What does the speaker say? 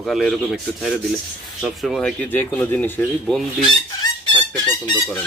সকালে এরকম একটু ছেড়ে দিলে সবসময় হয় কি, যে কোনো জিনিসেরই বন্দি থাকতে পছন্দ করে না।